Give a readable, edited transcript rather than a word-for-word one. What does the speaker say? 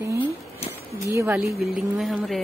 ये वाली बिल्डिंग में हम रह।